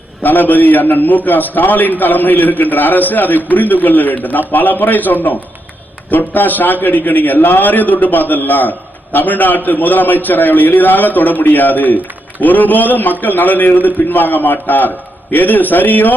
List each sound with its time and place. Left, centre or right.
0.2 s a man's voice: left